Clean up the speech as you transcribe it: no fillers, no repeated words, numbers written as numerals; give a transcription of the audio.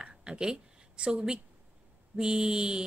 Okay? So we